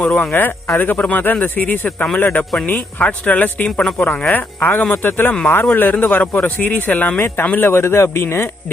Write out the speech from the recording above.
வருவாங்க. அதுக்கப்புறமா தான் இந்த சீரீஸை தமிழ்ல டப் பண்ணி ஹாட்ஸ்டார்ல ஸ்ட்ரீம் பண்ண போறாங்க. ஆக மொத்தத்துல மார்வல்ல இருந்து வரப்போற சீரீஸ் எல்லாமே தமிழ்ல வருது அப்படின்னு.